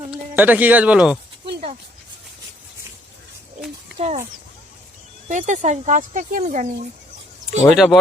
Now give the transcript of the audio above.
এটা কি গাছ বলো? কোনটা? এইটা পেতে শাক। গাছটা কি আমি জানি না। ওইটা।